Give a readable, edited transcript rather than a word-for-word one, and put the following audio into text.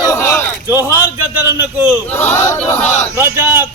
జోహార్ గద్దరన్నకు. ప్రజా.